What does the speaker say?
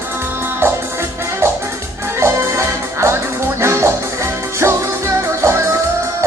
아주 그냥 죽여줘요.